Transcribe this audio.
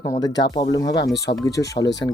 তোমাদের যা প্রবলেম হবে আমি সব কিছু সলিউশন।